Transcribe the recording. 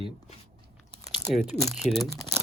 Evet, Ülker'in.